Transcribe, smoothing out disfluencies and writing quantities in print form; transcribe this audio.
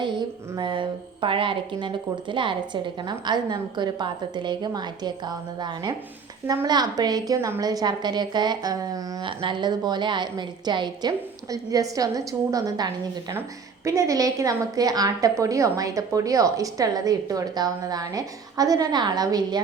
ഈ പഴം അരയ്ക്കുന്നതിന്റെ കൂട്ടത്തിൽ അരച്ചെടുക്കണം. അത് നമുക്കൊരു പാത്രത്തിലേക്ക് മാറ്റി വെക്കാവുന്നതാണ്. നമ്മൾ അപ്പോഴേക്കും നമ്മൾ ശർക്കരയൊക്കെ നല്ലതുപോലെ മെൽറ്റായിട്ട് ജസ്റ്റ് ഒന്ന് ചൂടൊന്ന് തണിഞ്ഞ് കിട്ടണം. പിന്നെ ഇതിലേക്ക് നമുക്ക് ആട്ടപ്പൊടിയോ മൈദപ്പൊടിയോ ഇഷ്ടമുള്ളത് ഇട്ട് കൊടുക്കാവുന്നതാണ്. അതിനൊരളവില്ല.